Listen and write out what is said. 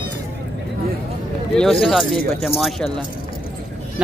ये उसके साथ भी एक बच्चा है माशाल्लाह।